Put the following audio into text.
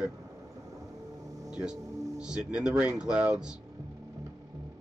Just sitting in the rain clouds.